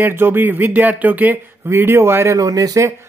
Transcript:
जो भी विद्यार्थियों के वीडियो वायरल होने से।